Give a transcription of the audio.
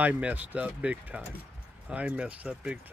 I messed up big time. I messed up big time.